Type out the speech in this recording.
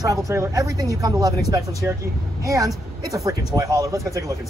Travel trailer, everything you come to love and expect from Cherokee, and it's a freaking toy hauler. Let's go take a look inside.